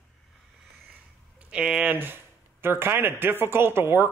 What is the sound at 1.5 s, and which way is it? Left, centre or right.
Speech, centre.